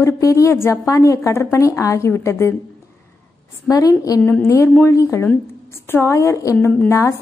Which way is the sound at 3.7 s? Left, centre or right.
Left.